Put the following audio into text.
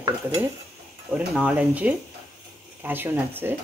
இருக்குது. ஒரு 4-5 cashew nuts.